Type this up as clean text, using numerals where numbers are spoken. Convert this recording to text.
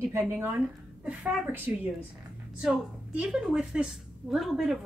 Depending on the fabrics you use. So even with this little bit of